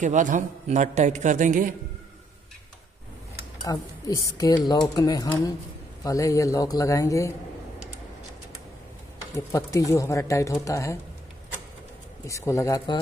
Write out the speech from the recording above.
के बाद हम नट टाइट कर देंगे। अब इसके लॉक में हम पहले ये लॉक लगाएंगे। ये पत्ती जो हमारा टाइट होता है इसको लगाकर।